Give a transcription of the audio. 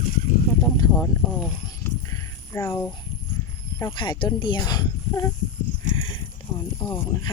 ก็ต้องถอนออก เราขายต้นเดียว ถอนออกนะคะ